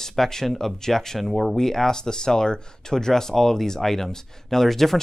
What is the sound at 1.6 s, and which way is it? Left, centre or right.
Speech, centre.